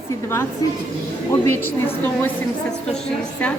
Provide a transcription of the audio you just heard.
220, обычный 180, 160.